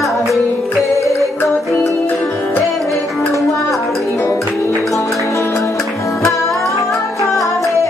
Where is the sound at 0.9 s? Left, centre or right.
Left.